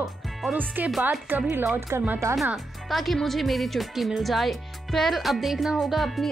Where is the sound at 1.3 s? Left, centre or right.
Right.